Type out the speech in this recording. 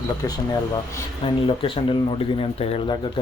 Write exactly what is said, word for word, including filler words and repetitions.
ಲೊಕೇಶನ್ನೇ ಅಲ್ವಾ, ನಾನು ಈ ಲೊಕೇಶನಲ್ಲಿ ನೋಡಿದ್ದೀನಿ ಅಂತ ಹೇಳಿದಾಗ.